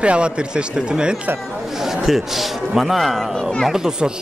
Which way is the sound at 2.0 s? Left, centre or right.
Centre.